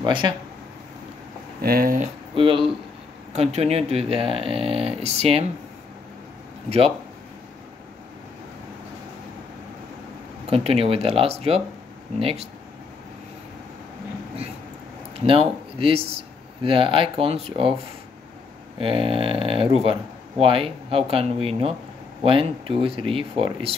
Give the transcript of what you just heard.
باشە. We will continue to the same job. Continue with the last job. Next. Now this the icons of rover. Why? How can we know? 1 2 3 4 is.